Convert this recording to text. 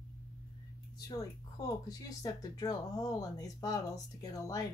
It's really cool because you used to have to drill a hole in these bottles to get a light.